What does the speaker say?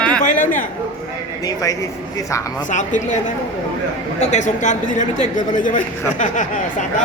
กี่ไฟต์แล้วเนี่ย นี่ไฟต์ที่สามครับ สามติดเลยนะครับผมตั้งแต่สงกรานต์ปีที่แล้วนี่แจ้งเกิดมาเลยใช่ไหม ครับ สามดาว